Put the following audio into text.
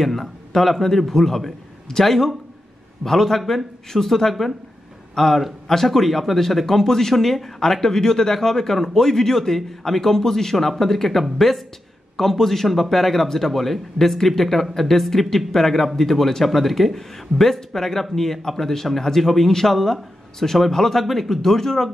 না, তাহলে আপনাদের ভুল হবে। যাই হোক, ভালো থাকবেন, সুস্থ থাকবেন, আর আশা করি আপনাদের সাথে কম্পোজিশন নিয়ে আর একটা ভিডিওতে দেখা হবে, কারণ ওই ভিডিওতে আমি কম্পোজিশন আপনাদেরকে একটা বেস্ট কম্পোজিশন বা প্যারাগ্রাফ যেটা বলে, একটা ডেসক্রিপটিভ প্যারাগ্রাফ দিতে বলেছি আপনাদেরকে, বেস্ট প্যারাগ্রাফ নিয়ে আপনাদের সামনে হাজির হবে ইনশাআল্লাহ। সো সবাই ভালো থাকবেন, একটু ধৈর্য।